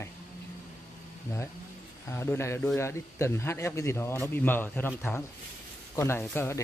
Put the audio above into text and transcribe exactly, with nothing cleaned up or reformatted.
Đấy. À, đôi này là đôi Distance hát ép cái gì đó nó bị mờ theo năm tháng. Con này để.